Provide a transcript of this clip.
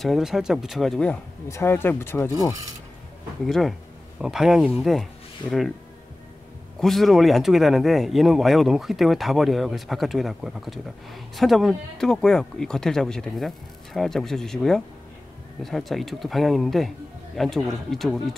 제가 이걸 살짝 묻혀가지고요. 살짝 묻혀가지고 여기를 방향이 있는데 얘를 고수들은 원래 안쪽에다 하는데 얘는 와이어가 너무 크기 때문에 다 버려요. 그래서 바깥쪽에다 할 거예요. 바깥쪽에다. 선 잡으면 뜨겁고요. 이 겉을 잡으셔야 됩니다. 살짝 묻혀주시고요. 살짝 이쪽도 방향이 있는데 안쪽으로, 이쪽으로, 이쪽으로.